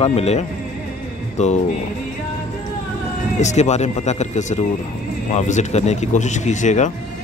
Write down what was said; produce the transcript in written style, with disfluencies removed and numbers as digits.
मिले तो इसके बारे में पता करके ज़रूर वहाँ विज़िट करने की कोशिश कीजिएगा।